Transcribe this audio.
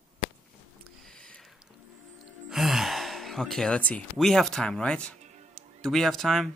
Okay, let's see. We have time, right? Do we have time?